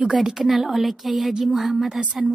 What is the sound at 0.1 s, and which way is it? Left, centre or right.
A woman's voice, centre.